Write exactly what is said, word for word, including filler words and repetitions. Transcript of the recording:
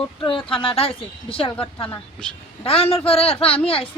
থানা ডাইছে, বিশালগড় থানা। ডাহানোর পরে এরপর আমি আইছি।